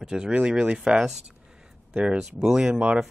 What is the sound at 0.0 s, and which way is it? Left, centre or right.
Speech, centre.